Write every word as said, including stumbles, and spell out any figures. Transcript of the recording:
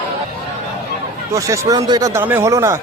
তো শেষ পর্যন্ত এটা দামে হলো না।